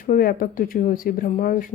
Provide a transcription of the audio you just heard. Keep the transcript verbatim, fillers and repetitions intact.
व्यापक तुची होसी. ब्रह्मा. विष्णू.